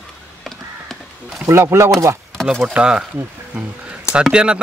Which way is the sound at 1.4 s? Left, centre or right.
Right.